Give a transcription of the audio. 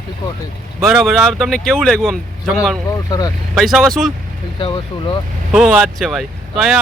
બરાબર. આ તમને કેવું લાગ્યું આમ જમવાનું? બહુ સરસ. પૈસા વસૂલ? પૈસા વસૂલ હો. શું વાત છે ભાઈ. તો અહીંયા.